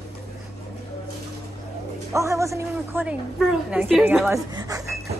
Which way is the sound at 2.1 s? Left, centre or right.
Centre.